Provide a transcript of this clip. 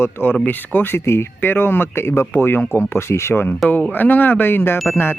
Or viscosity, pero magkaiba po yung composition. So ano nga ba yung dapat natin